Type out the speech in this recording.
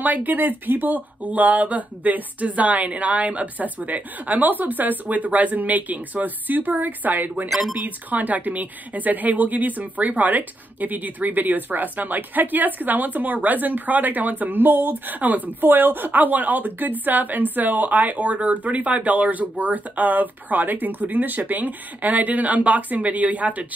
My goodness, people love this design and I'm obsessed with it. I'm also obsessed with resin making, so I was super excited when Nbeads contacted me and said, hey, we'll give you some free product if you do 3 videos for us. And I'm like, heck yes, because I want some more resin product. I want some molds. I want some foil. I want all the good stuff. And so I ordered $35 worth of product, including the shipping, and I did an unboxing video. You have to